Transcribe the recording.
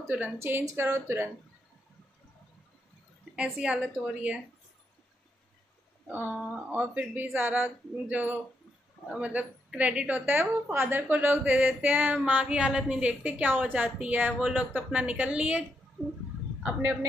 तुरंत चेंज करो, तुरंत। ऐसी हालत हो रही है। और फिर भी सारा जो मतलब क्रेडिट होता है वो फादर को लोग दे देते हैं, माँ की हालत नहीं देखते क्या हो जाती है। वो लोग तो अपना निकल लिए अपने अपने।